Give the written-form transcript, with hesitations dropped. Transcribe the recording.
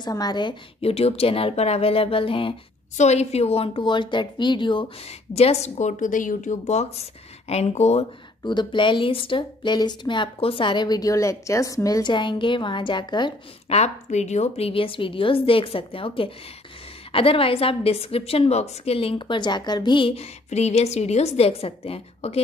हमारे YouTube channel पर available हैं। So if you want to watch that video, just go to the YouTube box and go to the playlist. Playlist में आपको सारे video lectures मिल जाएंगे, वहाँ जाकर आप प्रीवियस वीडियोस देख सकते हैं। ओके, अदरवाइज आप डिस्क्रिप्शन बॉक्स के लिंक पर जाकर भी प्रीवियस वीडियोस देख सकते हैं। ओके।